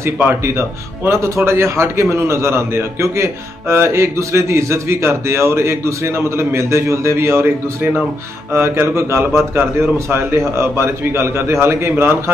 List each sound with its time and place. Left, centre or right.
0.2 s a man's voice: right